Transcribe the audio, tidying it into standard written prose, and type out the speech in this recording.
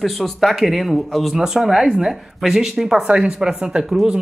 Pessoas estão querendo os nacionais, né? Mas a gente tem passagens para Santa Cruz.